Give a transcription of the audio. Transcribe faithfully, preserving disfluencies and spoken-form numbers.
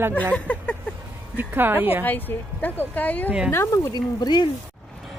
Laglag. Di kaya. Dako kay si. Dako kayo. Yeah. Naman gud imong bril.